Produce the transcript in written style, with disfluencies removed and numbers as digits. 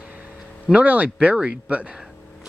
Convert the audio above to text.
Not only buried, but